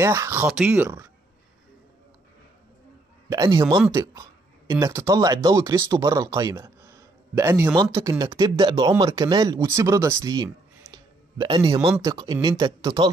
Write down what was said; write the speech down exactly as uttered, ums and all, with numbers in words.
خطير. بأنهي منطق انك تطلع الضوء كريستو بره القايمة؟ بأنهي منطق انك تبدأ بعمر كمال وتسيب رضا سليم؟ بأنهي منطق ان انت تطلع.